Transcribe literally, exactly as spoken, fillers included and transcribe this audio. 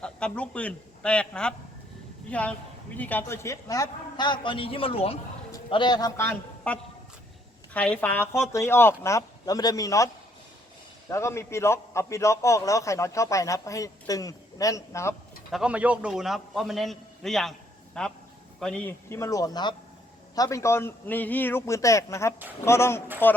กับลูกปืนแตกนะครับ วิธีการวิธีการตรวจเช็คนะครับ ถ้ากรณีที่มันหลวม เราได้ทำการปัด ไขฝาครอบตัวนี้ออกนะครับ แล้วมันจะมีน็อต แล้วก็มีปีล็อกเอาปีล็อกออกแล้วไขน็อตเข้าไปนะครับ ให้ตึงแน่นนะครับ แล้วก็มาโยกดูนะครับ ว่ามันแน่นหรือยังนะครับ กรณีที่มันหลวมนะครับ ถ้าเป็นกรณีที่ลูกปืนแตกนะครับ ก็ต้องถอด